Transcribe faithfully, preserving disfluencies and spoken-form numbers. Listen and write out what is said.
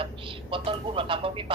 พอต้นพูดมาคำว่าพี่